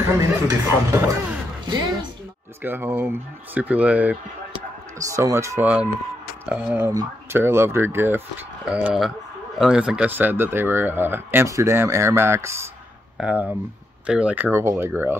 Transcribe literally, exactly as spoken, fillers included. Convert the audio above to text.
Come in through the front door. Just got home, super late, so much fun. Um, Tara loved her gift. Uh, I don't even think I said that they were uh, Amsterdam Air Max. Um, they were like her holy grail.